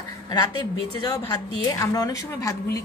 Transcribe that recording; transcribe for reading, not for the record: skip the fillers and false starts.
রাতে বেঁচে যাওয়া ভাত দিয়ে আমরা অনেক সময় ভাতগুলি